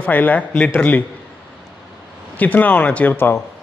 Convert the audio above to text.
File है literally, कितना होना चाहिए बताओ?